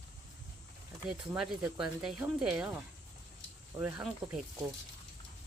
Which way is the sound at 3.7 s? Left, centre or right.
Centre.